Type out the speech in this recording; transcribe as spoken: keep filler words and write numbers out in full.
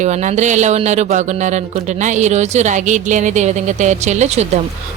అందరూ ఎలా ఉన్నారు? బాగున్నారు అనుకుంటున్నా. ఈరోజు రాగి ఇడ్లీ అనేది ఏ విధంగా తయారు చేయాలో చూద్దాం.